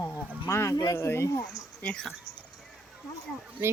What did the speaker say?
อมมากเลย นี่ค่ะ นี่